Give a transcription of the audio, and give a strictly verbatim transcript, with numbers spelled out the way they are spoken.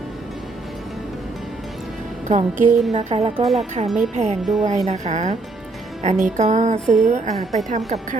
ของกินนะคะ แล้วก็ราคาไม่แพงด้วยนะคะ อันนี้ก็ซื้ออไปทำกับข้าว